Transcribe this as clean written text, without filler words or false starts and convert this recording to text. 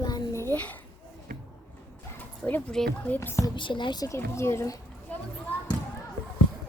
Merdivenleri böyle buraya koyup size bir şeyler çekebiliyorum.